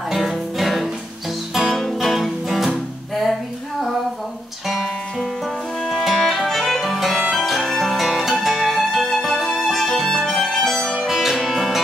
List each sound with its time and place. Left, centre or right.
0.1 s music: centre
5.9 s music: centre